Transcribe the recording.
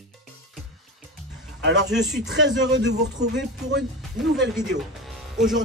Alors je suis très heureux de vous retrouver pour une nouvelle vidéo. Aujourd'hui,